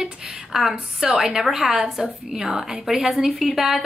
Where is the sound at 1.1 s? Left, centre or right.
Centre.